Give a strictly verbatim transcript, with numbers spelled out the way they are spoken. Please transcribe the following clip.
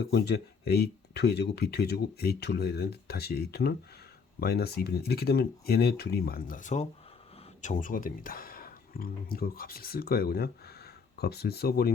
그리고 이제 에이투의 제곱, 비투의 제곱, 에이투를 해야 되는데 다시 에이투는 마이너스 이분의 일 이렇게 되면 얘네 둘이 만나서 정수가 됩니다. 음, 이거 값을 쓸 거예요. 그냥 값을 써버리면.